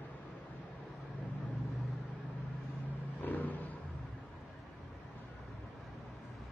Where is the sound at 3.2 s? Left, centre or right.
Left.